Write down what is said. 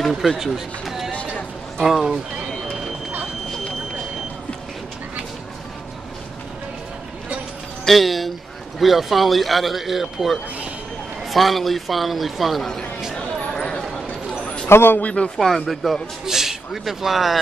Taking pictures. And we are finally out of the airport. Finally, finally, finally. How long we been flying, big dog? We've been flying.